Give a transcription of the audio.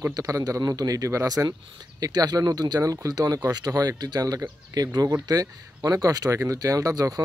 করতে পারেন যারা নতুন ইউটিউবার আছেন। একটি আসলে নতুন চ্যানেল খুলতে অনেক কষ্ট হয়, একটি চ্যানেলটাকে গ্রো করতে অনেক কষ্ট হয়, কিন্তু চ্যানেলটা যখন